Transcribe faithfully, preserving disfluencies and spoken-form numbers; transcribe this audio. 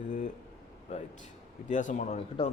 இது ரைட், வித்தியாசமான ஒரு கிட்ட.